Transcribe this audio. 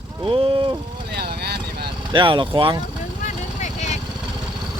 โอ้ แล้วงานนี่มัน แล้วละควาง ดึงมาดึงไปแขก